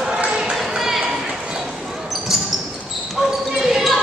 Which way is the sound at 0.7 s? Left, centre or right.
Centre.